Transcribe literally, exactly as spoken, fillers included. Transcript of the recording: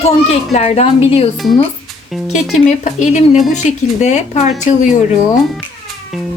Keklerden biliyorsunuz. Kekimi elimle bu şekilde parçalıyorum.